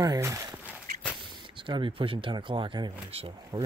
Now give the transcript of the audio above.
It's got to be pushing 10 o'clock anyway, so we're